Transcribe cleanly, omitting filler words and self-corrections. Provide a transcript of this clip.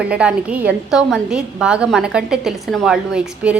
వెళ్ళడానికి ఎంతోమంది బాగా మనకంటే తెలిసిన వాళ్ళు, ఎక్స్పీరియన్స్.